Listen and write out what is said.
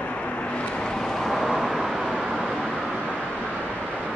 (no speech)